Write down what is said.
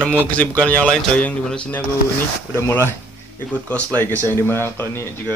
Nemu kesibukan yang lain coy, yang dimana sini aku ini udah mulai ikut cosplay guys, yang dimana kalau ini juga.